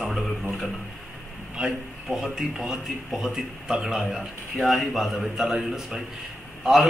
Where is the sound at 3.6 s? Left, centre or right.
Centre.